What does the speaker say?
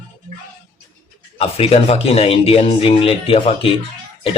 African পাখি না Indian ringneck টিয়া পাখি, এটা।